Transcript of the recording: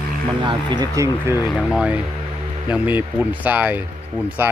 มันงาน finishing คืออย่างน้อยยังมีปูนทราย